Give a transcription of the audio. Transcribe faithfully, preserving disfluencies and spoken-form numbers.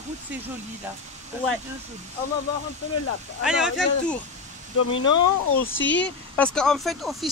Route, c'est joli là. Ah, Ouais. C'est bien joli. On va voir un peu le lac. Alors, il y Allez, on va faire le tour. Dominant aussi, parce qu'en fait, officiellement,